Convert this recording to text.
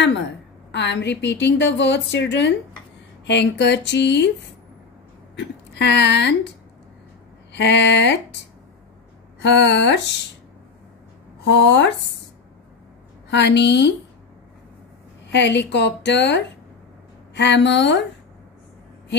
Hammer. I am repeating the words, children. Handkerchief, hand, hat, Harsh, horse, honey, helicopter, hammer.